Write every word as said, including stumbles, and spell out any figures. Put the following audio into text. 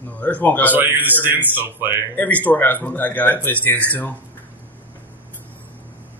No, there's one guy. That's why you're the Every, standstill player. Every store has one that guy that plays standstill.